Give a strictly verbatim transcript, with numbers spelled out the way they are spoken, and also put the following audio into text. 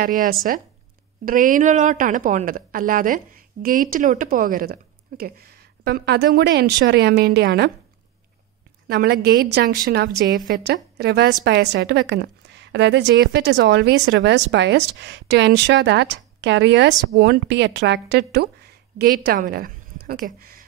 Careers ഡ്രെയിനിലോട്ടാണ് പോകേണ്ടത്, അല്ലാതെ ഗേറ്റിലോട്ട് പോകരുത്. ഓക്കെ, അപ്പം അതും കൂടെ എൻഷുർ ചെയ്യാൻ വേണ്ടിയാണ് നമ്മൾ gate junction of J F E T reverse biased ആയിട്ട് വെക്കുന്നത്. അതായത് J F E T is always reverse biased to ensure that carriers won't be attracted to gate terminal. Okay.